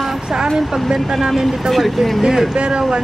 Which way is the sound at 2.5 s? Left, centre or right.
Right.